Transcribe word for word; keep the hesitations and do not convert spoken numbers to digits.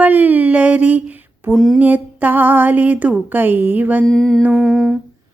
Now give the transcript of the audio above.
വല്ലരി പുണ്യത്താലിതു കൈവന്നു.